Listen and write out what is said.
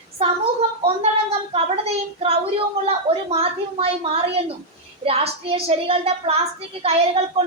സമൂഹം ഒന്നടങ്കം കപടതയും ക്രൗര്യവുമുള്ള ഒരു മാധ്യമമായി മാറിയെന്നും രാഷ്ട്രീയ ശരികളുടെ പ്ലാസ്റ്റിക് കയറുകൾ കൊണ്ട്.